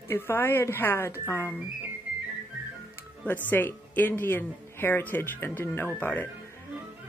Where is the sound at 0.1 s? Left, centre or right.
Left.